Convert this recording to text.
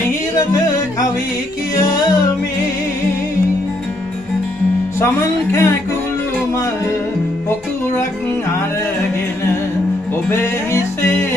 මිහිරට කවි කියමි. සමන් කැකුළු මල් පොකුරක් අරගෙන ඔබේ හිසේ.